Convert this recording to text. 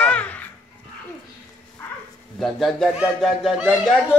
Da da da da da da da da.